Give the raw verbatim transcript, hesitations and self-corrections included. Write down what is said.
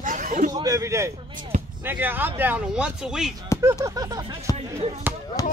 Who hoop every day? Nigga, I'm down to once a week.